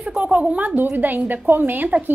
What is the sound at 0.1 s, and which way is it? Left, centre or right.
A woman's voice, right.